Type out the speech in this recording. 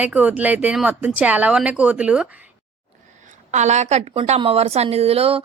కోతులు అయితే మొత్తం చాలా ఉన్నాయి కోతులు. అలా కట్టుకుంటే అమ్మవారి సన్నిధిలో.